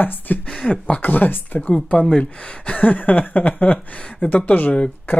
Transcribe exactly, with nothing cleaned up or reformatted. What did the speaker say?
Покласть такую панель. Это тоже.